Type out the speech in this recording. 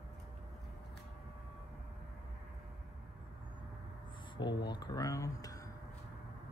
Full walk around.